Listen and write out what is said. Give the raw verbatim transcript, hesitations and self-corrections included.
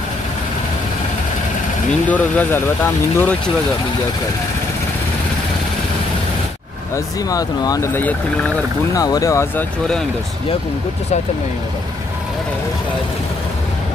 ሚንዶር ይበዛል፣ በጣም ሚንዶሮች ይበዛሉ እዚህ አካባቢ። እዚህ ማለት ነው አንድ ለየት የሚለው ነገር ቡና ወዲያው አዛችሁ ወዲያው ነው የሚደርስ። የቁም ቁጭ ሳትል ነው የሚመጣው።